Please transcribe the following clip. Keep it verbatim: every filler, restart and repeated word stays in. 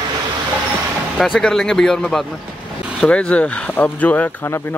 पैसे कर लेंगे भैया और मैं बाद में। सो गाइज अब जो है खाना पीना।